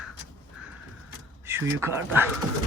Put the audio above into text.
Şu yukarıda.